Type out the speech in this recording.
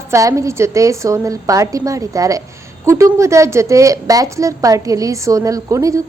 Family ಜೊತೆ Sonal party ಮಾಡಿದ್ದಾರೆ. ಕುಟುಂಬದ ಜೊತೆ ಬ್ಯಾಚುಲರ್ ಪಾರ್ಟಿಯಲ್ಲಿ ಸೋನಲ್ ಕುಣಿದು.